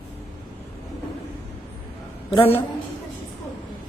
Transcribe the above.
बरोबर ना?